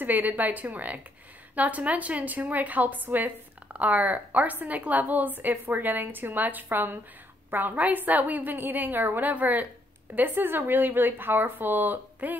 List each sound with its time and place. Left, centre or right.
0.0 s a woman's voice: right